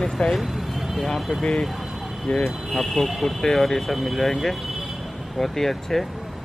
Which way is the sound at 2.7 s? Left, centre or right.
Centre.